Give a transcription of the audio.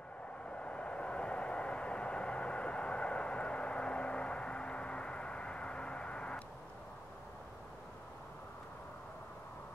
(no speech)